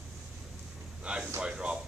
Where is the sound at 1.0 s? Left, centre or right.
Centre.